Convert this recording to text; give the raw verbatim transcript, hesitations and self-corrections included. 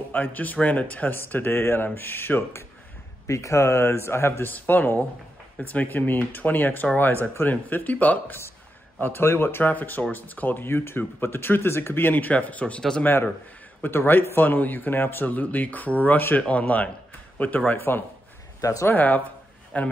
I just ran a test today and I'm shook because I have this funnel. It's making me twenty X R O Is. I put in fifty bucks. I'll tell you what traffic source, it's called YouTube. But the truth is it could be any traffic source. It doesn't matter. With the right funnel, you can absolutely crush it online with the right funnel. That's what I have.